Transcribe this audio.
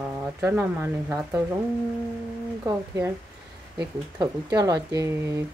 Tsob no mas nws hlav tau zoo nkauj thiab. Es kuv thaum kuv coj los ces.